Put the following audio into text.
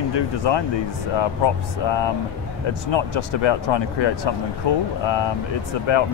Do design these props, it's not just about trying to create something cool, it's about